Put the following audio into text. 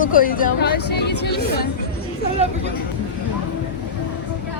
Koyacağım. Karşıya geçelim mi?